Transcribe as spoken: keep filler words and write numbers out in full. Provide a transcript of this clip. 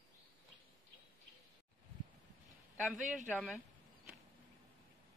Tam wyjeżdżamy.